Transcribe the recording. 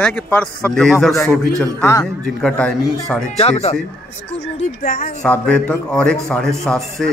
है कि पर्स सब लेज़र शो भी चलते हैं, जिनका टाइमिंग 6:30 से 7 बजे तक और एक 7:30 से।